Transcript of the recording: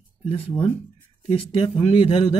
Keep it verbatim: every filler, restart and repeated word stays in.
plus one. तो ये step हमने इधर उधर।